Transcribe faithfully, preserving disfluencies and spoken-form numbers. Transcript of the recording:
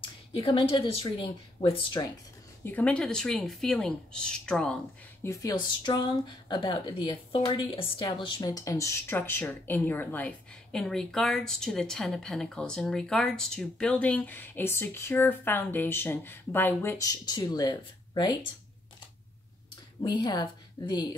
You come into this reading with strength. You come into this reading feeling strong. You feel strong about the authority, establishment, and structure in your life in regards to the Ten of Pentacles, in regards to building a secure foundation by which to live, right? We have the